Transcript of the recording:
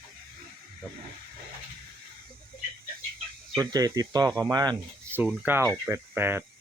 ครับ สนใจติดต่อเข้ามา 0988